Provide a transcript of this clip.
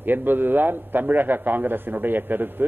என்பதுதான் தமிழக காங்கிரசினுடைய கருத்து.